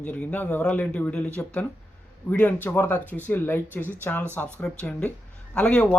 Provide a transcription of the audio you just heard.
జరిగింది. ఆ వివరాలు ఏంటి వీడియోలో చెప్తాను. వీడియోని చివరి దాకా చూసి లైక్ చేసి ఛానల్ సబ్స్క్రైబ్ చేయండి. అలాగే.